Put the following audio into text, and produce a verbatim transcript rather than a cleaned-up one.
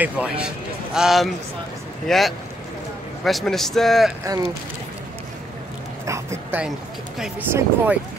Bright. Um, yeah, Westminster and oh, Big Ben. Dave, it's so bright.